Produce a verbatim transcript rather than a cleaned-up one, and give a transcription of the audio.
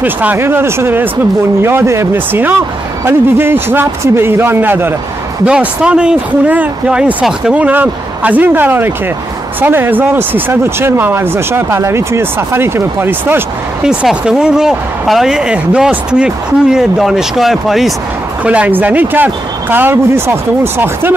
تغییر داده شده به اسم بنیاد ابن سینا، ولی دیگه هیچ ربطی به ایران نداره. داستان این خونه یا این ساختمون هم از این قراره که سال هزار و سیصد و چهل محمد رضا شاه پهلوی توی سفری که به پاریس داشت این ساختمون رو برای احداث توی کوی دانشگاه پاریس کلنگ‌زنی کرد. قرار بود این ساختمون ساخته.